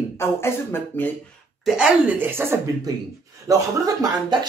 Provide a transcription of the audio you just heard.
أو اسف، يعني تقلل إحساسك بال pain. لو حضرتك ما عندكش.